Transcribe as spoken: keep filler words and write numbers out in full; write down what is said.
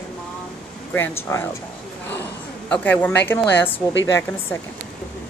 Grandchild. Okay, we're making a list. We'll be back in a second.